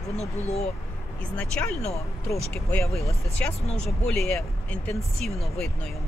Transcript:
Воно було изначально трошки появилося, зараз воно вже більш інтенсивно видно йому.